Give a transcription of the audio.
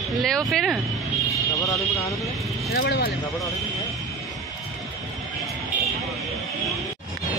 ले फिर रबड़ वाले में कहाँ है? रबड़ वाले। रबड़ वाले में है।